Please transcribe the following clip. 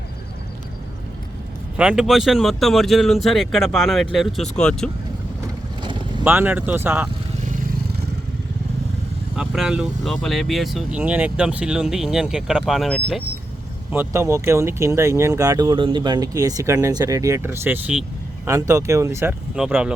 Front position మొత్తం original ఉంది sir, ఎక్కడ పాన పెట్టలేరు, చూసుకోవచ్చు. బానట్తో సహా అప్రాన్లు, లోపల ఏబిఎస్, ఇంజన్ ఎక్దమ్ సిల్ ఉంది. ఇంజన్కి ఎక్కడ పాన పెట్టలే, మొత్తం ఓకే ఉంది. కింద ఇంజన్ గార్డు కూడా ఉంది బండికి. AC condenser, radiator, chassis అంతా ఓకే ఉంది sir, no problem.